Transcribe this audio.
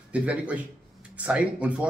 Das werde ich euch zeigen und vor.